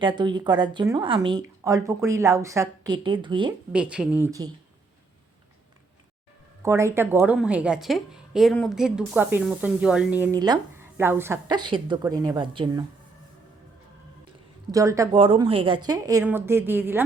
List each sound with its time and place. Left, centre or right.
0.0 s a woman's voice: centre
3.7 s speech: centre
6.6 s a woman's voice: centre
14.7 s a woman's voice: centre